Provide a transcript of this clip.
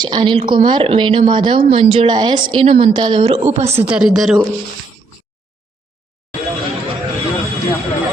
Anil Kumar, ವೇಣುಮಾಧವ್, Manjula S ಇನ್ನು ಮುಂತಾದವರು ಉಪಸ್ಥಿತರಿದ್ದರು.